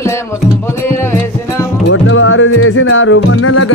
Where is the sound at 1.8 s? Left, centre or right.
Left.